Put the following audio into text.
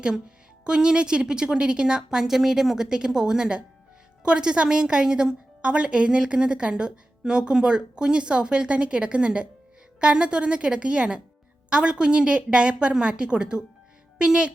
കുഞ്ഞിനെ ചിരിപ്പിച്ചുകൊണ്ടിരിക്കുന്ന പഞ്ചമിയുടെ മുഖത്തേക്കും പോകുന്നുണ്ട്. കുറച്ച് സമയം കഴിഞ്ഞതും അവൾ എഴുന്നേൽക്കുന്നത് കണ്ടു. നോക്കുമ്പോൾ കുഞ്ഞ് സോഫയിൽ തന്നെ കിടക്കുന്നുണ്ട്. കണ്ണ് തുറന്ന് കിടക്കുകയാണ്. അവൾ കുഞ്ഞിന്റെ ഡയപ്പർ മാറ്റിക്കൊടുത്തു. പിന്നെ.